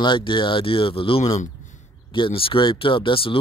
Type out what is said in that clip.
Like the idea of aluminum getting scraped up. That's aluminum.